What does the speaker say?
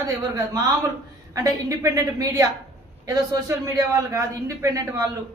ఎవరు కాదు, మామూలు అంటే ఇండిపెండెంట్ మీడియా, ఏదో సోషల్ మీడియా వాళ్ళు కాదు, ఇండిపెండెంట్ వాళ్ళు.